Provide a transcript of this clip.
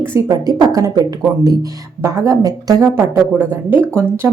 Mixie పట్టి పక్కన పెట్టుకోండి. బాగా మెత్తగా పట్టకూడదండి, కొంచెం.